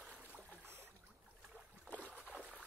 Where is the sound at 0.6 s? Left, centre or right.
Right.